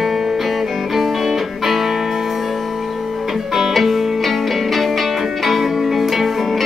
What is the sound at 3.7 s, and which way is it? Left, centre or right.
Music, centre.